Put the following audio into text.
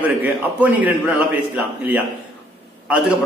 இருக்கு. அப்போ நீங்க ரெண்டு பேரும் நல்லா பேசிக்கலாம் இல்லையா? அதுக்கப்புறம்.